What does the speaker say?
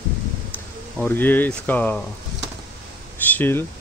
और ये इसका शील।